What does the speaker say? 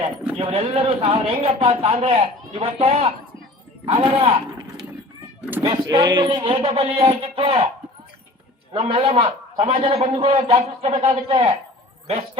ಇವರೆಲ್ಲರೂ ಸಹ ಅವ್ರು ಹೆಂಗಪ್ಪ ಅಂತ ಅಂದ್ರೆ, ಇವತ್ತು ಅವರ ಬೆಸ್ಕಾಂನಲ್ಲಿ AEE ಆಗಿತ್ತು. ನಮ್ಮೆಲ್ಲ ಸಮಾಜದ ಬಂಧುಗಳು ಜ್ಞಾಪಿಸ್ಕೋಬೇಕಾಗುತ್ತೆ. ಬೆಸ್ಕಾಂ.